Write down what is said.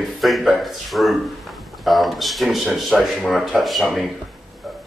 Feedback through skin sensation when I touch something.